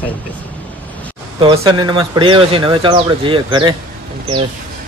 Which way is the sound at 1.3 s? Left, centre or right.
Centre.